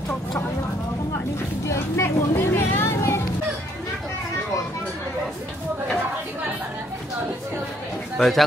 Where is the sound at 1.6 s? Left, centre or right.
Left.